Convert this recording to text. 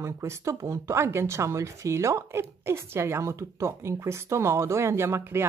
In questo punto agganciamo il filo e estraiamo tutto in questo modo e andiamo a creare.